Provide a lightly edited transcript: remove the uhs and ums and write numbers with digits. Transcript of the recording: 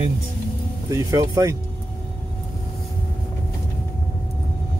That you felt fine.